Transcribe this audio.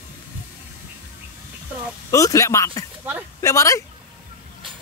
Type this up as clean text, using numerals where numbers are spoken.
អឺធ្លាក់បាត់ធ្លាក់បាត់ហើយ។